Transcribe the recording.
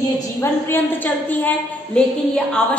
ये जीवन पर्यंत चलती है, लेकिन ये आवश्यक।